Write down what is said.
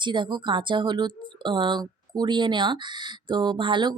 দেখো কাঁচা হলুদ কুড়িয়ে নেওয়া। তো ভালো।